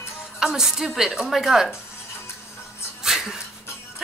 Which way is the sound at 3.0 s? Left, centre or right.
Centre.